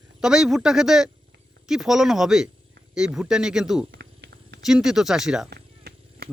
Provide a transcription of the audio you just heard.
তবে এই ভুট্টা খেতে কি ফলন হবে, এই ভুট্টা নিয়ে কিন্তু চিন্তিত চাষিরা।